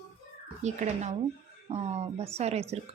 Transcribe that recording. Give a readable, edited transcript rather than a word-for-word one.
ಈ ಕಡೆ ನಾವು ಬಸ್ಸಾರು ಹೆಸರು.